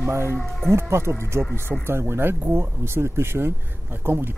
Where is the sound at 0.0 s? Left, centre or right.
Right.